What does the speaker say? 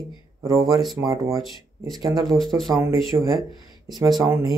Rover smart watch. इसके अंदर दोस्तों साउंड इशू है, इसमें साउंड नहीं।